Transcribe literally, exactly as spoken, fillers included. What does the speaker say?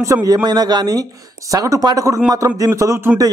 అంశం ఏమైనా కానీ సగటు పాఠకుడికి మాత్రం దీన్ని చదువుతుంటే.